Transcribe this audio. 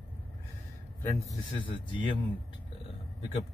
Friends, this is a GM pickup.